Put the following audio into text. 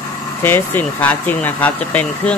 Test สินค้าจริงนะครับ จะเป็นเครื่อง